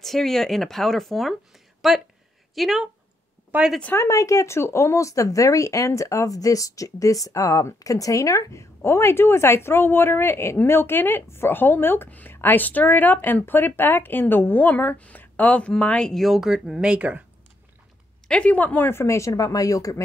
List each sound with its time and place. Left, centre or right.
0.0 s speech: centre
3.5 s speech: right
3.9 s speech: left; by 16.1 s centre
16.1 s speech: centre
18.3 s speech: centre; by 20.0 s left